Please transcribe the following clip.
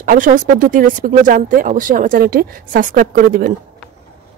আরও সহজ পদ্ধতির রেসিপিগুলো জানতে অবশ্যই আমার চ্যানেলটি সাবস্ক্রাইব করে দিবেন।